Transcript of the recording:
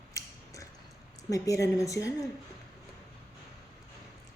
May pera naman sila, no?